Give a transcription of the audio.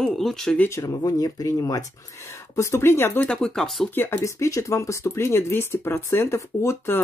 Лучше вечером его не принимать. Поступление одной такой капсулки обеспечит вам поступление 200% от